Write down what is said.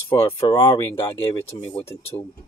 For a Ferrari, and God gave it to me within 2.